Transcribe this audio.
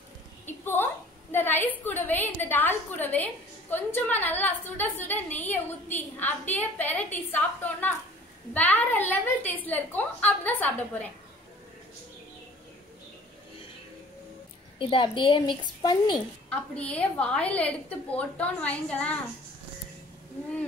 இப்போ இந்த ரைஸ் கூடவே இந்த டால் கூடவே கொஞ்சமா நல்லா சுட சுட நெய்யை ஊத்தி அப்படியே பெரட்டி சாப்பிட்டோம்னா வேற லெவல் டேஸ்ட்ல இருக்கும். அப்படிதான் சாப்பிட போறேன். இதை அப்படியே மிக்ஸ் பண்ணி அப்படியே வாயில எடுத்து போட்டோம்னு வைங்களேன்.